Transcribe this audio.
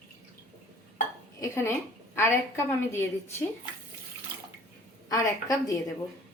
এখানে আর 1 কাপ আমি দিয়ে দিচ্ছি, আর 1 কাপ দিয়ে দেব।